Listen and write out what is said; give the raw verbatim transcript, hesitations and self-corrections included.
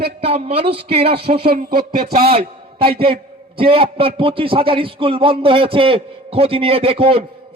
প্রত্যেকটা মানুষকে এরা শোষণ করতে চায়। তাই যে যে আপনার পঁচিশ হাজার স্কুল বন্ধ হয়েছে, খোঁজ নিয়ে দেখুন।